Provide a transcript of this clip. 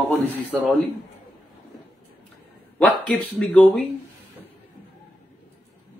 Ako ni Sister Olive. What keeps me going?